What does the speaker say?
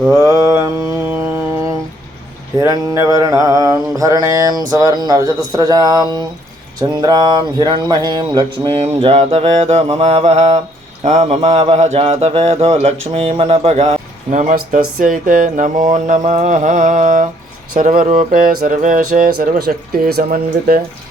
ॐ हिरण्यवर्णां भरणीं सुवर्णरजतस्रजां चन्द्रां हिरण्महीं लक्ष्मीं जातवेदो ममावह ममावह जातवेदो लक्ष्मीमनपगा नमस्तस्यै ते नमो नमः। सर्वरूपे सर्वेशे सर्वशक्तिसमन्विते।